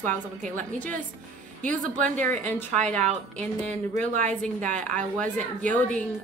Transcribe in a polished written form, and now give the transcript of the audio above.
So I was like, okay, let me just use a blender and try it out, and then realizing that I wasn't yielding